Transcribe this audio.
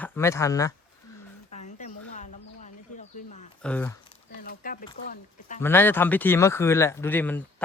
ไม่ทันนะ ไปตั้งแต่เมื่อวานแล้วเมื่อวานเนี่ยที่เราขึ้นมา เออ แต่เรากลับไปก่อนไปตั้ง มันน่าจะทำพิธีเมื่อคืนแหละ ดูดิมัน